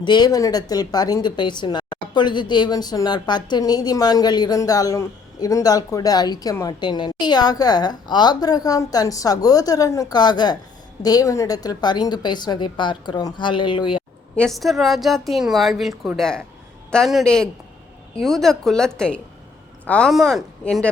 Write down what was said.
தேவனிடத்தில் பரிந்து பேசினார். அப்பொழுது தேவன் சொன்னார், 10 நீதிமான்கள் இருந்தால் கூட அழிக்க மாட்டேன். ஆக ஆபிரகாம் தன் சகோதரனுக்காக தேவனிடத்தில் பரிந்து பேசினதை பார்க்கிறோம். ஹல்லேலூயா. எஸ்தர் ராஜாத்தியின் வாழ்வில் கூட தன்னுடைய யூத குலத்தை ஆமான் என்ற